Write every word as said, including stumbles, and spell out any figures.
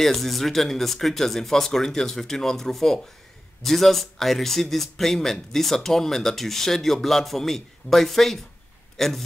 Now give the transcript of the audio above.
As is written in the scriptures in First Corinthians fifteen, one through four. Jesus, I receive this payment, this atonement that you shed your blood for me by faith. And